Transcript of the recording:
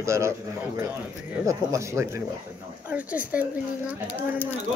That up. Where did I put my sleeves anyway? I was just opening up one of my.